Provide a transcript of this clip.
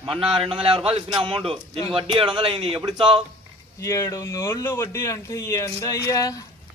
మొన్న 250 రూపాయలు తీసుకునే అమౌంట్, దీనికి వడ్డీ 700 అయింది. ఎప్పుడు ఇచ్చావు? 7 నూళ్ళు వడ్డీ అంటే ఏందయ్యా?